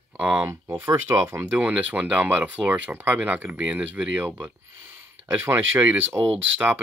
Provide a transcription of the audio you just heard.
Well, first off, I'm doing this one down by the floor, so I'm probably not going to be in this video, but I just want to show you this old Stop.